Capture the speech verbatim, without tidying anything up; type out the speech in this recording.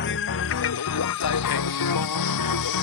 獨立大平。